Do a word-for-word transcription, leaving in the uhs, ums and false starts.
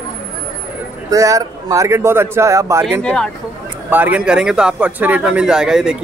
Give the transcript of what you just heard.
तो यार मार्केट बहुत अच्छा है, आप बार्गेन बार्गेन करेंगे तो आपको अच्छे रेट में मिल जाएगा। ये देखिए।